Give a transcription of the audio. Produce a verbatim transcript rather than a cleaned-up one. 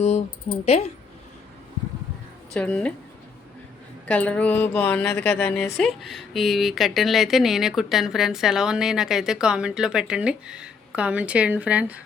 ఉంటే చూడండి, కలరు బాగున్నది కదా అనేసి ఈ కర్టెన్లు అయితే నేనే కుట్టాను ఫ్రెండ్స్. ఎలా ఉన్నాయి నాకైతే కామెంట్లో పెట్టండి, కామెంట్ చేయండి ఫ్రెండ్స్.